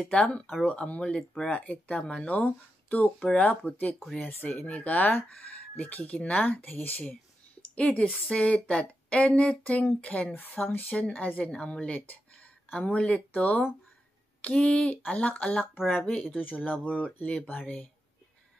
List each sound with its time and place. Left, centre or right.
0.1 s speech: left
7.7 s a woman's voice: left
10.9 s speech: left
11.5 s speech: left
12.1 s a sound: left
12.8 s speech: left